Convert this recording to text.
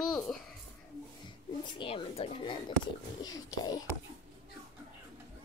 Me. This game is looking at the TV, okay?